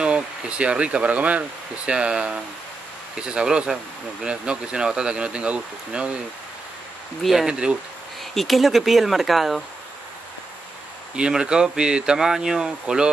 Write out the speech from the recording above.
Que sea rica para comer, que sea sabrosa, no que sea una batata que no tenga gusto, sino que a la gente le guste. ¿Y qué es lo que pide el mercado? Y el mercado pide tamaño, color.